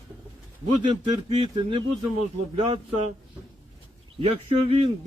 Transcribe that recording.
Будемо терпіти, не будемо озлоблятися. Якщо він